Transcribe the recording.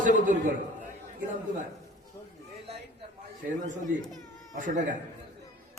দূর করো। কি নাম তোমার? শেরমান সজীব, 500 টাকা।